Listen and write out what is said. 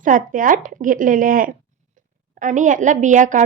7 ते 8 घेतलेले आहे आणि यातला बिया काढून.